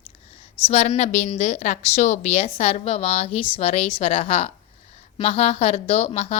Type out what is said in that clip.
ஸ்வர்ணபிந்து ரக்ஷோபிய சர்வவாகீஸ்வரேஸ்வரஹ மகாஹர்தோ.